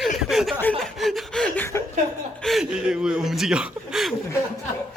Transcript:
이게 왜 움직여?